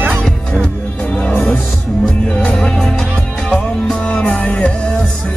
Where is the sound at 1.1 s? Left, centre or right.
Left.